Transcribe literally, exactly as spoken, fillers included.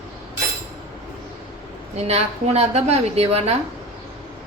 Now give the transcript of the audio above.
એના ખૂણા દબાવી દેવાના.